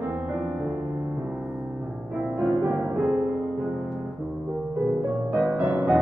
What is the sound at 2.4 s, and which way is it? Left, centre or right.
Music, centre.